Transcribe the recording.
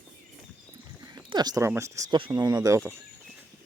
Теж трава, бачите, скошена вона де отак.